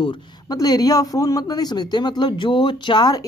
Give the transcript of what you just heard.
मतलब area of road मतलब नहीं समझते, मतलब जो चार।